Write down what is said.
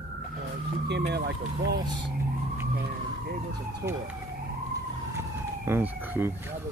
She came in like a boss and gave us a tour. That was cool.